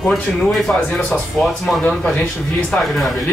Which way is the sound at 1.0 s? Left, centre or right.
Centre.